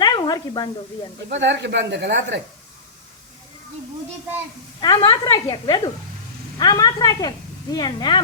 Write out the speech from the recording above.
લાય હું હરખી બાંધો વિયાન. એ બધા હરખી બાંધે કે હાથ રાખ. આમ હાથ રાખી એક વેદુ, આમ હાથ રાખે વિયાન ને આમ.